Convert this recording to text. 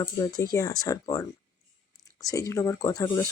বাঁকুড়া থেকে আসার পর, সেই জন্য আমার কথাগুলো।